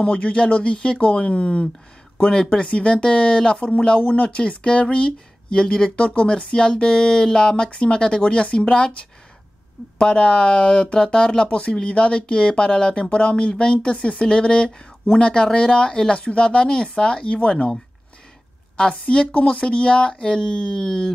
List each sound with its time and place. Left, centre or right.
0.0 s speech: left
18.8 s speech: left